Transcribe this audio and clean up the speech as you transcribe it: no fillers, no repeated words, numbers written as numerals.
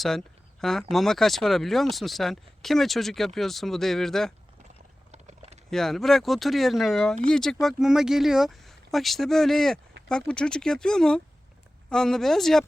Sen? Ha? Mama kaç para biliyor musun sen? Kime çocuk yapıyorsun bu devirde? Yani bırak otur yerine ya. Yiyecek bak mama geliyor. Bak işte böyle ye. Bak bu çocuk yapıyor mu? Alnı beyaz yap.